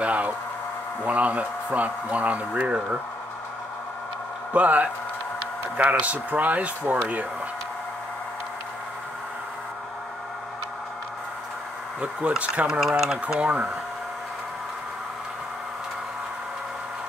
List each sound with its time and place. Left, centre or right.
0.0 s a sound: right
1.0 s speech: right
4.5 s speech: right
12.0 s speech: right
12.8 s speech: centre